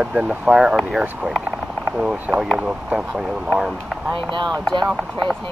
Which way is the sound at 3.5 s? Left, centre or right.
Centre.